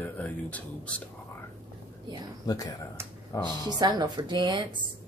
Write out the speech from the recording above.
A YouTube star. Yeah. Look at her. Aww. She signed up for dance.